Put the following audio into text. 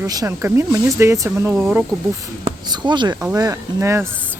Рошен камін, мені здається, минулого року був схожий, але не з